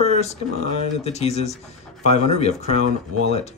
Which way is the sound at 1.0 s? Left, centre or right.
Centre.